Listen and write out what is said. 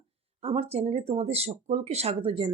আমার চ্যানেলে তোমাদের সকলকে স্বাগত জানাই।